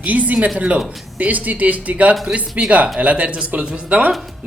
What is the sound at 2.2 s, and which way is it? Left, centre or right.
Speech, centre.